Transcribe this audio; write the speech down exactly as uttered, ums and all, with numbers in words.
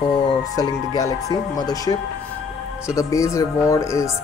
For selling the Galaxy Mothership. So the base reward is